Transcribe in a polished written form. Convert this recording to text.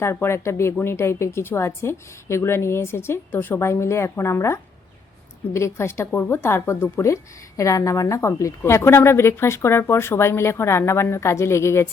তারপর একটা বেগুনি টাইপের কিছু আছে, এগুলো নিয়ে এসেছে। তো সবাই মিলে এখন আমরা ব্রেকফাস্টটা করব, তারপর দুপুরের রান্নাবান্না কমপ্লিট করব। এখন আমরা ব্রেকফাস্ট করার পর সবাই মিলে এখন রান্নাবান্নার কাজে লেগে গেছে।